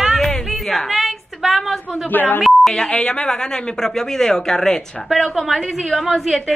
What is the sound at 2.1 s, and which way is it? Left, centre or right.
Speech, left.